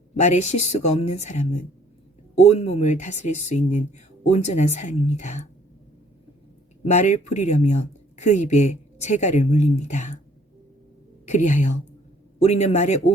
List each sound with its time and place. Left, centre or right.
0.2 s speech: left
6.8 s speech: left
11.3 s speech: left